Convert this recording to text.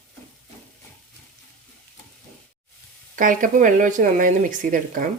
1/4 cup വെള്ളമൊഴിച്ച് നന്നായി ഒന്ന് മിക്സ് ചെയ്തെടുക്കാം.